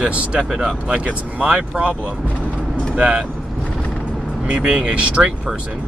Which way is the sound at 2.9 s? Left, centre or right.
Right.